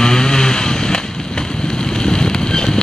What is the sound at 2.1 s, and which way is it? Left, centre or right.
Wind, centre.